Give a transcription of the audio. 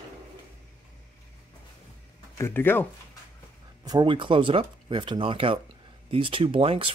Good to go. Before we close it up, we have to knock out these two blanks.